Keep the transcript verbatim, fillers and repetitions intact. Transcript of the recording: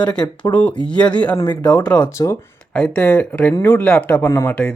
ఎప్పుడు ఇయ్యది అని మీకు డౌట్ రావచ్చు. అయితే రెన్యూడ్ ల్యాప్టాప్ అన్నమాట ఇది.